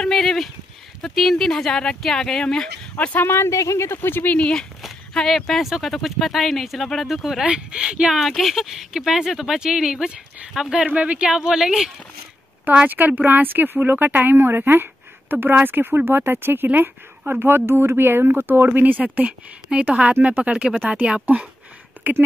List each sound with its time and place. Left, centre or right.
0.0 s speech: centre
3.3 s speech: left
4.1 s speech: left
4.4 s speech: centre
5.1 s speech: centre
7.4 s speech: centre
8.2 s speech: centre
10.9 s speech: right
11.2 s speech: centre
12.7 s speech: right
22.0 s a sound: right